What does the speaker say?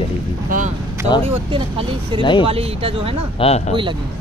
जाएगी। हाँ, चौड़ी होती है ना, खाली सीमेंट वाली ईटा जो है ना, वही लगी।